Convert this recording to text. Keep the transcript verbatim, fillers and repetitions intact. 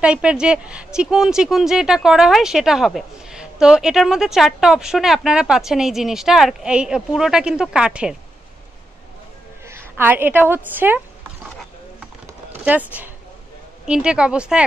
টাইপের যে চিকুন চিকুন যে এটা করা হয় সেটা হবে। তো এটার মধ্যে চারটা অপশনে আপনারা পাচ্ছেন এই জিনিসটা। আর এই পুরোটা কিন্তু কাঠের। আর এটা হচ্ছে জাস্ট ইনটেক অবস্থায়।